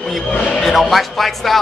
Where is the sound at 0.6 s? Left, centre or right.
Centre.